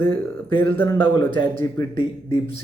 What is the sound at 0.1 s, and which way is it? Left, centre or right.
Speech, centre.